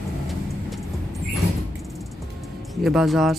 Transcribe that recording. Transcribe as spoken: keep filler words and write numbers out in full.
ये बाज़ार।